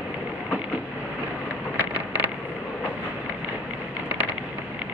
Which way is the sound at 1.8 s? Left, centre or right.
Right.